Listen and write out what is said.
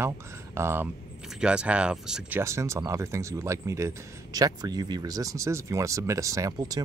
If you guys have suggestions on other things you would like me to check for UV resistances, if you want to submit a sample to